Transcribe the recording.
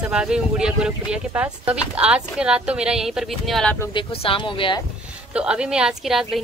सब आ गई हूँ गुड़िया गोरखपुरिया के पास। तो अभी आज के रात तो मेरा यहीं पर बीतने वाला, आप लोग देखो शाम हो गया है। तो अभी मैं आज की रात बहन।